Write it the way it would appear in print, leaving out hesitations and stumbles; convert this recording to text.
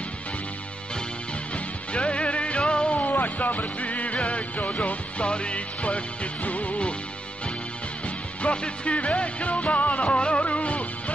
Dějiny jdou až za mrtvý věk do dob starých šlechticů. Gotický věk, román hororu.